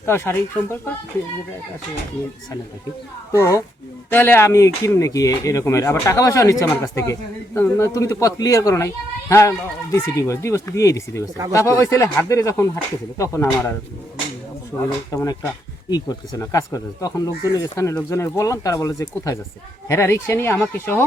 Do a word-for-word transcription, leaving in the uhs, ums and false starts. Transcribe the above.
তাও শারীরিক সম্পর্ক যেটা আছে, আমি সাইলেন্ট থাকি। তো তাহলে আমি কেমনে কি এরকমের আবার টাকা পয়সা নিচ্ছে আমার কাছ থেকে, তো তুমি তো পথ ক্লিয়ার করো নাই। হ্যাঁ দিছি ডিভোর্স, ডিভোর্স তো দিয়েই দিছি ডিভোর্স। তারপর ওই ছেলে হাত ধরে যখন হাঁটতেছিল তখন আমার আর শরীরে তেমন একটা ই করতেছে না, কাজ করতেছে। তখন লোকজনের স্থানে লোকজনের বললাম, তারা বলে যে কোথায় যাচ্ছে, হেরা রিক্সা নিয়ে আমাকে সহ।